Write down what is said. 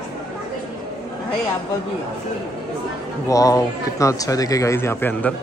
वाह कितना अच्छा है देखिए गाइस यहाँ पे अंदर।